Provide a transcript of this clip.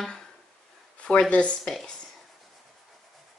For this space.